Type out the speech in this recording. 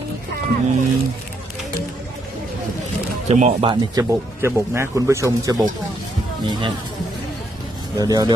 จะเหมาะบะนี่ จะบก จะบกนะ คุณผู้ชม จะบก นี่ฮะ เดี๋ยว